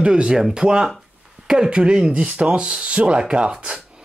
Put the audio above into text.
Deuxième point, calculer une distance sur la carte.